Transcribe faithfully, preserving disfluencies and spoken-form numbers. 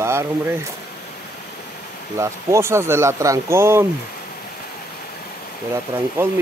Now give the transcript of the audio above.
Hombre. Las pozas de la Trancón. De la Trancón.